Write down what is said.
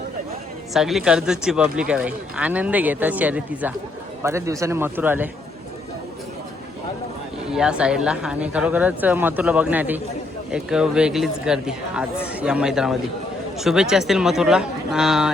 सगळी कर्जतची पब्लिक आहे भाई, आनंद घेतात शर्यतीचा. बऱ्याच दिवसांनी मथुर आले या साईडला आणि खरोखरच मथुरला बघण्यासाठी एक वेगळीच गर्दी आज या मैदानामध्ये. शुभेच्छा असतील मथुरला.